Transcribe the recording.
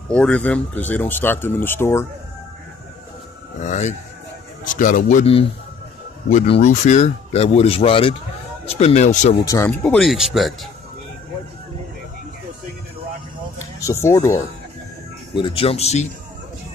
Order them because they don't stock them in the store. All right. It's got a wooden roof here. That wood is rotted. It's been nailed several times, but what do you expect? It's a four-door with a jump seat.